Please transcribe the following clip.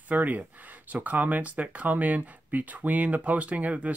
30th. So comments that come in between the posting of